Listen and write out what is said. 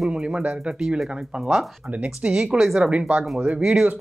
மூலியமா டேரெக்டாக டிவியில் கனெக்ட் பண்ணலாம். And next equaliser அப்படின்னு பார்க்கும்போது வீடியோஸ்.